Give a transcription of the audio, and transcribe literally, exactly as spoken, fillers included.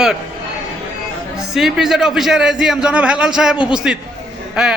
সিইপিজেড অফিসের এজিএম জনাব হেলাল সাহেব উপস্থিত। হ্যাঁ।